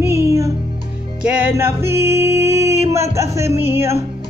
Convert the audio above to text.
Μία και ένα βήμα κάθε μία.